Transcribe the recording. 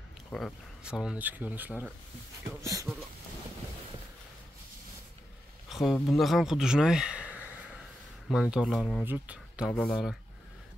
Xo'p, salonni ichki ko'rinishlari. Xo'p, bunda ham xuddi shunday monitorlar mavjud, tablolari.